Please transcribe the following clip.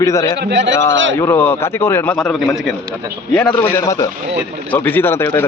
ಬಿಟ್ಟಿದ್ದಾರೆ. ಇವರು ಕಾರ್ತಿಕ್ ಅವರು ಎರಡು ಮಾತು ಮಾತಾಡ್ಬೇಕು. ನಿಮ್ಮ ಮನಸ್ಸಿಗೆ ಏನಾದ್ರೂ ಒಂದ್ ಎರಡು ಮಾತು. ಸ್ವಲ್ಪ ಬಿಸಿ ಇದ್ದಾರೆ ಅಂತ ಹೇಳ್ತಾ ಇದ್ದಾರೆ.